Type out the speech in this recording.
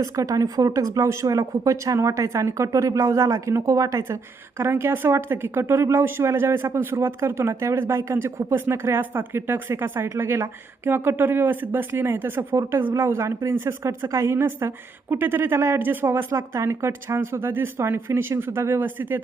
Cut आणि four tucks blouse शिवायला खूपच छान वाटायचं आणि कटोरी ब्लाऊज आला की नको वाटायचं, कारण की असं वाटतं की कटोरी ब्लाऊज शिवायला ज्यावेळेस आपण सुरुवात करतो ना, त्यावेळेस बायकांचे खूपच नखरे असतात की टक्स एका साईडला गेला किंवा कटोरी व्यवस्थित बसली नाही. तसं four tucks blouse आणि प्रिन्सेस कटचं काही नसतं, कुठेतरी त्याला ॲडजस्ट व्हावंच लागतं आणि कट छानसुद्धा दिसतो आणि फिनिशिंगसुद्धा व्यवस्थित येतं.